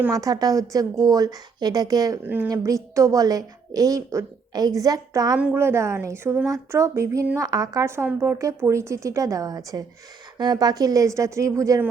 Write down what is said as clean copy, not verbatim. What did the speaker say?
মাথাটা হচ্ছে গোল, এটাকে বৃত্ত বলে। এই এক্স্যাক্ট টার্মগুলো দেওয়া নেই, শুধুমাত্র বিভিন্ন আকার সম্পর্কে পরিচিতিটা দেওয়া আছে। পাখির লেজটা ত্রিভুজের।